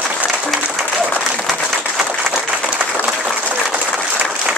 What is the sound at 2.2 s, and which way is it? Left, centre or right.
Applause, centre.